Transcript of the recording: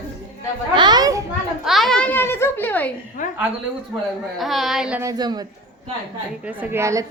I I आले आले, झोपली बाई. अगं लय उचमळायला. हा, आईला नाही जमत. काय काय? इकडे सगळे आले.